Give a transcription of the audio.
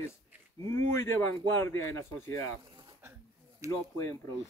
Muy de vanguardia en la sociedad. No pueden producir.